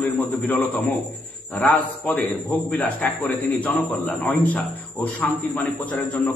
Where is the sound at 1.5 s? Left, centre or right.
Left.